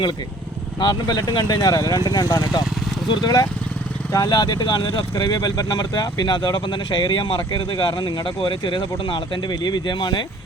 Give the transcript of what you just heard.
നിങ്ങൾക്ക് നാടിനും പെല്ലറ്റും കണ്ടു കഴിഞ്ഞാൽ അറിയാലോ, രണ്ടും രണ്ടാണ് കേട്ടോ. അപ്പോൾ സുഹൃത്തുക്കളെ, ചാനൽ ആദ്യമായിട്ട് കാണുന്നവർ സബ്സ്ക്രൈബ് ചെയ്യുക, ബെൽ ബട്ടൺ അമർത്തുക. പിന്നെ അതോടൊപ്പം തന്നെ ഷെയർ ചെയ്യാൻ മറക്കരുത്. കാരണം നിങ്ങളുടെ ഓരോ ചെറിയ സപ്പോർട്ട് നാളത്തെ എന്റെ വലിയ വിജയമാണ്.